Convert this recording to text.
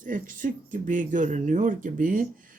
Eksik gibi görünüyor gibi.